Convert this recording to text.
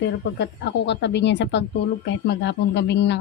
Pero pagkat ako katabi niyan sa pagtulog, kahit maghapon kaming.